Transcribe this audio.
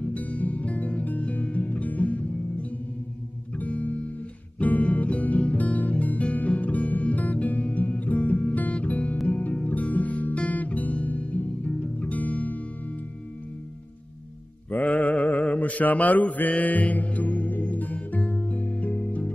Vamos chamar o vento.